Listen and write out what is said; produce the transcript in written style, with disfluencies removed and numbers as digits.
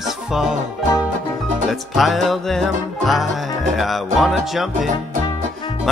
Fall. Let's pile them high. I wanna jump in.